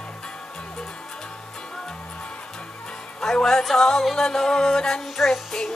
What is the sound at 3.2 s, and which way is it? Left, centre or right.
Music, centre.